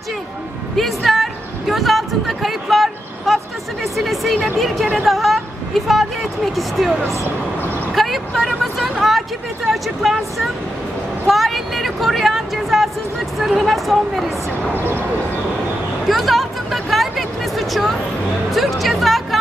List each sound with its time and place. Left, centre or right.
0.7 s a sound: centre
3.8 s speech: centre
7.9 s speech: centre
14.7 s speech: right
16.1 s a sound: centre
18.5 s music: centre